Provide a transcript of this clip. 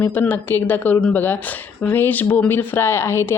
पण नक्की एकदा करून बघा. व्हेज बोंबील फ्राय आहे ते.